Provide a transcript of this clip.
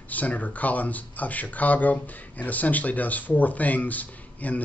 Senator Collins of Chicago, and essentially does four things in